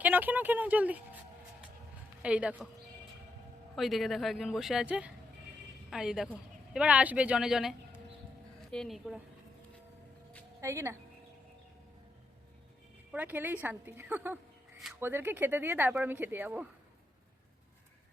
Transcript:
কেন কেন কেন জলদি। এই দেখো, ওই দিকে দেখো একজন বসে আছে। আর এই দেখো এবার আসবে জনে জনে, খেয়ে নি ওরা, তাই কি না? ওরা খেলেই শান্তি। ওদেরকে খেতে দিয়ে তারপর আমি খেতে যাবো।